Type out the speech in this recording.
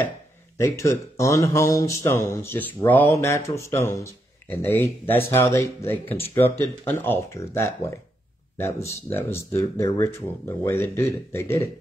They took unhoned stones, just raw natural stones, and that's how they constructed an altar that way. That was their ritual, the way they did it. They did it.